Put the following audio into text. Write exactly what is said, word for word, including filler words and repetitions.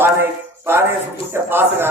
పానే పానేసుకుంటే pass.